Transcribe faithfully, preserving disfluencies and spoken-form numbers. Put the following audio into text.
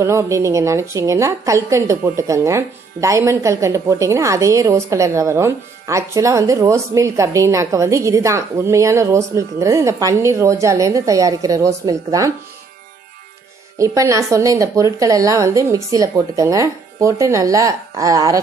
அப்படின்னு நீங்கள் நினச்சிங்கன்னா கல்கண்டு போட்டுக்கோங்க. டைமண்ட் கல்கண்டு போட்டிங்கன்னா அதே ரோஸ் கலரில் வரும். ஆக்சுவலாக வந்து ரோஸ் மில்க் அப்படின்னாக்க வந்து இதுதான் உண்மையான ரோஸ் மில்க்குங்கிறது. இந்த பன்னீர் ரோஜாலேருந்து தயாரிக்கிற ரோஸ் மில்க் தான். இப்போ நான் சொன்ன இந்த பொருட்கள் எல்லாம் வந்து மிக்சியில் போட்டுக்கோங்க. போட்டு நல்லா அரை.